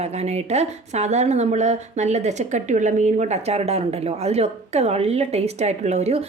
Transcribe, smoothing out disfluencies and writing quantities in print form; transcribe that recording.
ഉണ്ടാക്കാനായിട്ട്. സാധാരണ നമ്മൾ നല്ല ദശക്കട്ടിയുള്ള മീൻ കൊണ്ട് അച്ചാറിടാറുണ്ടല്ലോ, അതിലൊക്കെ നല്ല ടേസ്റ്റായിട്ടുള്ള ഒരു